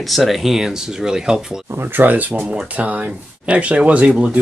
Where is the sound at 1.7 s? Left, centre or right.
Right.